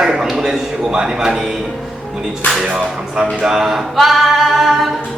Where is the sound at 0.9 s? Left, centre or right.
Right.